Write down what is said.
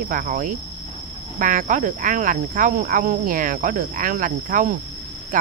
Và hỏi: bà có được an lành không? Ông nhà có được an lành không?